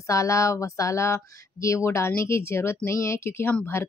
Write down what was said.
मसाला वसाला ये वो डालने की ज़रूरत नहीं है, क्योंकि हम भरता।